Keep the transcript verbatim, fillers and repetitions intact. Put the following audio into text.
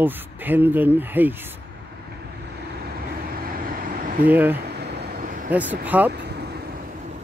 Of Penenden Heath. Yeah, that's the pub.